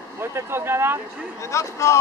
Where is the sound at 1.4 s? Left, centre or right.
Left.